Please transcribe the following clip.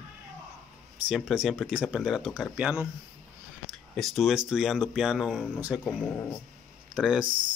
Siempre, siempre quise aprender a tocar piano. Estuve estudiando piano, no sé, como 3,